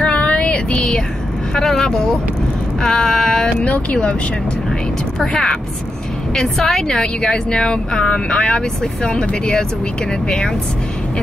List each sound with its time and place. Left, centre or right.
0.0 s a sound: left
1.5 s a woman's voice: centre
3.6 s speech: left
5.2 s a woman's voice: centre